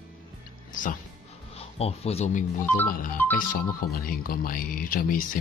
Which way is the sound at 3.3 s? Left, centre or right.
Left.